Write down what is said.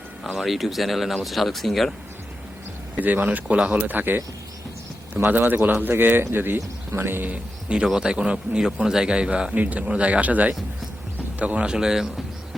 আমার ইউটিউব চ্যানেলের নাম হচ্ছে সাধক সিঙ্গার। যে মানুষ কোলাহলে থাকে, তো মাঝে মাঝে কোলাহল থেকে যদি মানে নীরবতায় কোনো নীরব কোনো জায়গায় বা নির্জন কোনো জায়গায় আসা যায়, তখন আসলে।